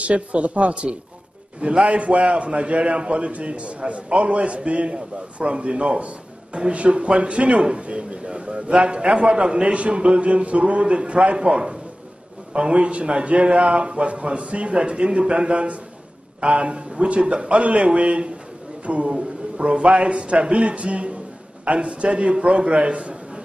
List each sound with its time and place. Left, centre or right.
0.0 s a man's voice: right